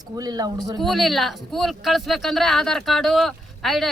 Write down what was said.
School ಇಲ್ಲ ಹುಡುಗರು. School ಇಲ್ಲ. School ಕಳಿಸ್ಬೇಕಂದ್ರೆ Aadhaar card.